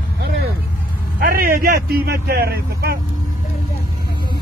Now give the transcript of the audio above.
A re di a tima thaere tse.